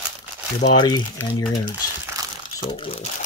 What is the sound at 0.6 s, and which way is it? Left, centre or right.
Speech, centre.